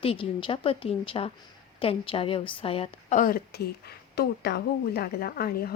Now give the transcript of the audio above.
तिघींच्या पतींच्या त्यांच्या व्यवसायात आर्थिक तोटा होऊ लागला आणि.